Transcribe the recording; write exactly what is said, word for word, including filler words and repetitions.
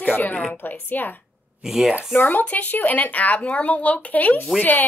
Tissue in the wrong place, yeah. Yes. Normal tissue in an abnormal location. We